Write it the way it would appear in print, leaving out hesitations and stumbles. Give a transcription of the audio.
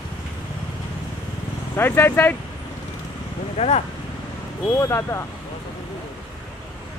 Side side side. दादा. ओ दादा.